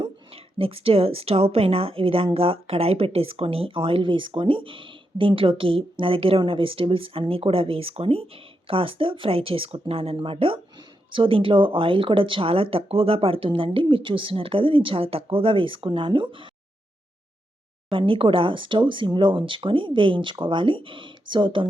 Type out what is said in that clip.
Next stove పైన ఈ విధంగా కడాయి పెట్టేసుకొని ఆయిల్ వేసుకొని దీంట్లోకి నా దగ్గర ఉన్న వెజిటేబుల్స్ అన్నీ కూడా వేసుకొని కాస్త ఫ్రై చేసుకుంటున్నాను అనమాట. సో దీంట్లో ఆయిల్ కూడా చాలా తక్కువగా పడుతుందండి. మీరు చూస్తున్నారు కదా, నేను చాలా తక్కువగా వేసుకున్నాను. ఇవన్నీ కూడా స్టవ్ సిమ్లో ఉంచుకొని వేయించుకోవాలి. సో